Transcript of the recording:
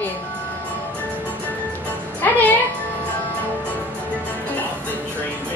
Hi there!